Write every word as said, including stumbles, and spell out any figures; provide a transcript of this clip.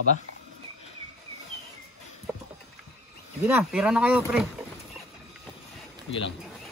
Ba? Sige na, tira na kayo, pre. Sige lang.